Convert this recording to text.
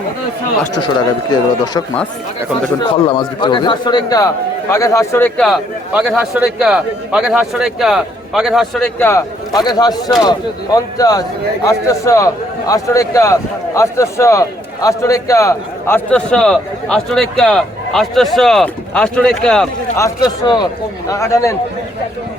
800 টাকা বিক্রি হয়ে গেল দর্শক মাছ। এখন দেখুন খল্লা মাছ বিক্রি হবে। 700 টাকা, পাকে 700 টাকা, পাকে 700 টাকা, পাকে 700 টাকা, পাকে 700 টাকা, পাকে 750, 800, 800 টাকা, 800, 800 টাকা, 800, 800 টাকা, 800, 800 টাকা, 800। আটা নেন।